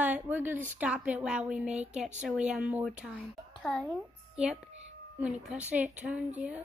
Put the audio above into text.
We're gonna stop it while we make it so we have more time. Turns? Yep. When you press it, it turns, yep.